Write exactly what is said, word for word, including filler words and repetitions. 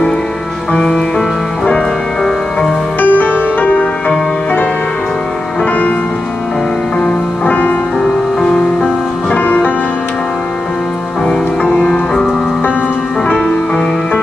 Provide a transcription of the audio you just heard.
(no speech)